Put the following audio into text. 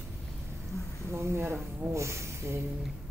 Номер 8.